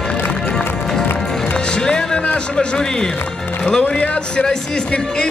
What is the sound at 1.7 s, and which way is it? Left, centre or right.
Music, centre.